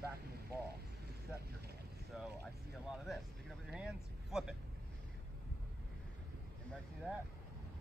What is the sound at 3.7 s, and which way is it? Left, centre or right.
Vehicle, centre.